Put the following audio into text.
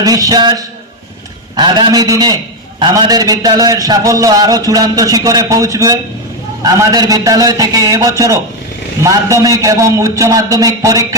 বিশ্বাস, আগামী দিনে আমাদের বিদ্যালয়ের সাফল্য আরো চূড়ান্ত শিখরে পৌঁছবে। আমাদের বিদ্যালয় থেকে এবছরও মাধ্যমিক এবং উচ্চ মাধ্যমিক পরীক্ষা।